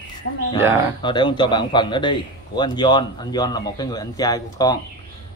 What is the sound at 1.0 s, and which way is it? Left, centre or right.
Speech, centre.